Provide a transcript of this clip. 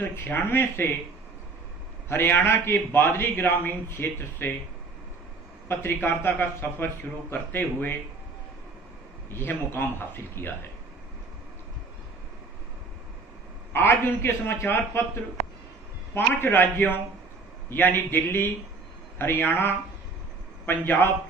1996 से हरियाणा के बादली ग्रामीण क्षेत्र से पत्रकारिता का सफर शुरू करते हुए यह मुकाम हासिल किया है। आज उनके समाचार पत्र 5 राज्यों यानी दिल्ली, हरियाणा, पंजाब।